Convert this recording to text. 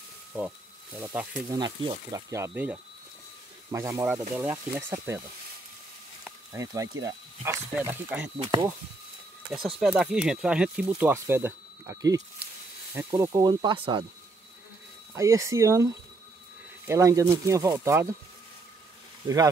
Ó, ela tá chegando aqui, ó, por aqui a abelha. Mas a morada dela é aqui nessa pedra. A gente vai tirar as pedras aqui que a gente botou. Essas pedras aqui, gente, foi a gente que botou as pedras aqui. A gente colocou o ano passado. Aí esse ano ela ainda não tinha voltado. Eu já